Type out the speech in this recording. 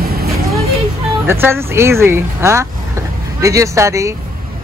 The test is easy, huh? Did you study?